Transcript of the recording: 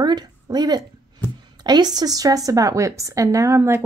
Leave it. I used to stress about WIPs, and now I'm like,